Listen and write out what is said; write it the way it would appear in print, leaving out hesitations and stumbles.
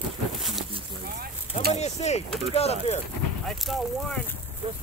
How many you see? What you got up here? I saw one.